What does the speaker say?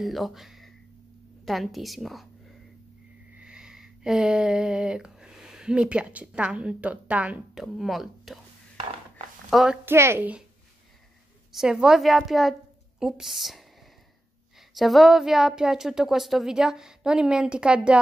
Tantissimo. Mi piace tanto, tanto, molto. Ok. Se voi vi è piaciuto questo video, non dimenticate.